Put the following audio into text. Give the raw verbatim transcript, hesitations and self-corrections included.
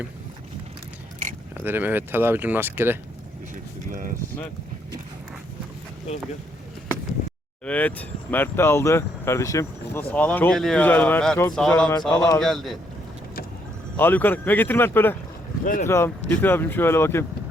Biraderim evet, hadi abicim rastgele. Teşekkürler. Mert. Gel gel. Evet, Mert de aldı kardeşim. Bu da sağlam geliyor. Çok güzel Mert, çok güzel Mert. Al Sağlam, sağlam abi. geldi. Al yukarı. Ne getir Mert böyle. Getir abi. Getir abicim şöyle bakayım.